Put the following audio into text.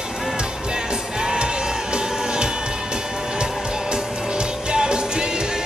Last night. Yeah, I was dreaming.